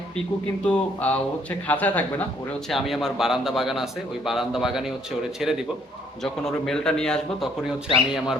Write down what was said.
পিকু কিন্তু হচ্ছে খাঁচায় থাকবে না, ওরে হচ্ছে আমি আমার বারান্দা বাগান আছে, ওই বারান্দা বাগানে হচ্ছে ওরে ছেড়ে দিব। যখন ওর মেলটা নিয়ে আসবো তখনই হচ্ছে আমি আমার